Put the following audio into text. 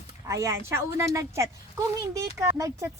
Ayan, siya unang nag-chat. Kung hindi ka nag-chat.